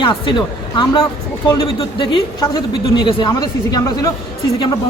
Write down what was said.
আসছিল, আমরা পল্লী বিদ্যুৎ দেখি সাথে সাথে বিদ্যুৎ নিয়ে গেছে। আমাদের সিসি ক্যামেরা ছিল, সিসি ক্যামেরা।